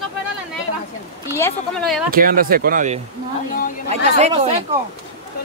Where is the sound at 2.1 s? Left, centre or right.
Right.